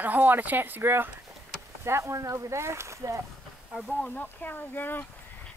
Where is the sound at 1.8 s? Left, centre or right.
Right.